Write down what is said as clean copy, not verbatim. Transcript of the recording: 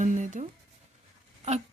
ಒಂದನೇದು.